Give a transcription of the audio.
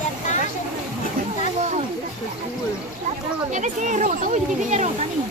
Ya ves que he roto, uy, que he roto.